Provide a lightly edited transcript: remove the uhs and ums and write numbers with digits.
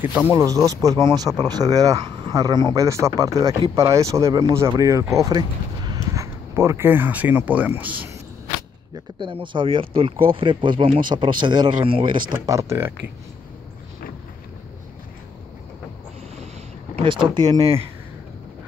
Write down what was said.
Quitamos los dos, pues vamos a proceder a remover esta parte de aquí. Para eso debemos de abrir el cofre, porque así no podemos. Ya que tenemos abierto el cofre, pues vamos a proceder a remover esta parte de aquí. Esto tiene